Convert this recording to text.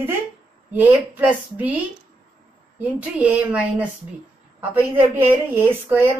இது a plus b into a minus b. அப்ப இது எப்படி ஆயிரும்? A square.